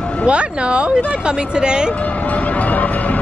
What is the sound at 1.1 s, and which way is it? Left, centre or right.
Speech, right.